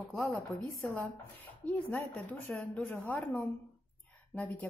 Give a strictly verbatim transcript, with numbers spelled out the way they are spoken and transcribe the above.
Поклала, повісила. І, знаєте, дуже, дуже гарно, навіть.